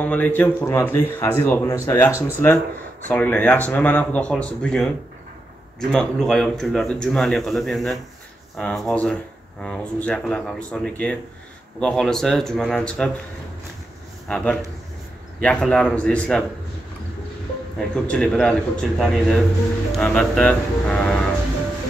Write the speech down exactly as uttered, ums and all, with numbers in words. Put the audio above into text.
Assalomu alaykum, hurmatli aziz obunachilar, yaxshimisizlar? Sog'liklar yaxshimi? Mana xudo xolisa bugun juma ulug' ayyom kunlarda jumali qilib endi hozir o'zimiz yaqinlar qabristondan keyin xudo xolisa jumadan chiqib bir yaqinlarimizni eslab, ko'pchilik biladi, ko'pchilik taniydi. Albatta.